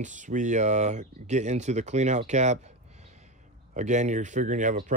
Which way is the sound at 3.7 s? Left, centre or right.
Right.